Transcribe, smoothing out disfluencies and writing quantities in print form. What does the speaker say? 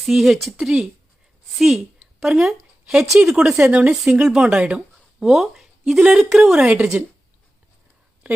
CH3 C. பாருங்கள், H இது கூட சேர்ந்தவுடனே சிங்கிள் பாண்ட் ஆகிடும். ஓ இதில் இருக்கிற ஒரு ஹைட்ரஜன்.